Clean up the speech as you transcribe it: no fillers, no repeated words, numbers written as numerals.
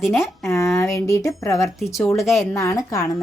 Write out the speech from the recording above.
അതിന് വേണ്ടിയിട്ട് പ്രവർത്തിച്ചോളുക എന്നാണ് കാണുന്നത്.